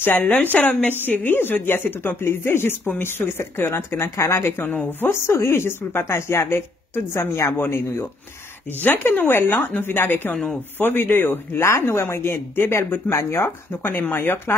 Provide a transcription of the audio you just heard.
Shalom, shalom mes chéris, jodi a se tout yon plezi jis pou Michou Resèt Kreyòl antre nan kay la avèk yon nouvo souri jis pou l pataje avèk tout zanmi abòne nou yo. Jan ke nou wè lan, nou vin avèk yon nouvo videyo. La, nou wè mwen gen 2 bèl bout manyòk. Nou konnen manyòk la.